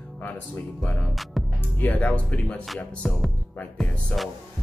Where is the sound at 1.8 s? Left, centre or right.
Left.